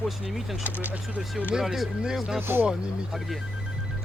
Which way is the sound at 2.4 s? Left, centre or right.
Right.